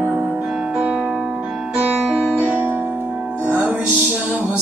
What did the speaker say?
I wish I was.